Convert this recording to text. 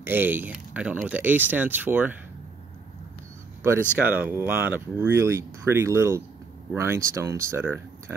A. I don't know what the A stands for, but it's got a lot of really pretty little rhinestones that are kind